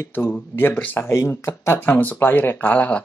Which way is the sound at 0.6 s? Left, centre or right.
Left.